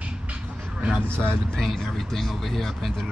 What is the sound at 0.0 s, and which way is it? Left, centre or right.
Vehicle, right.